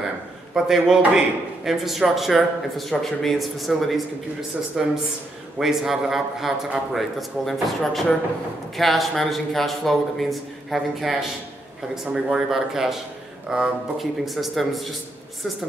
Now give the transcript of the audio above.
Them. But they will be. Infrastructure. Infrastructure means facilities, computer systems, ways how to operate. That's called infrastructure. Cash, managing cash flow. That means having cash, having somebody worry about a cash, bookkeeping systems, just systems.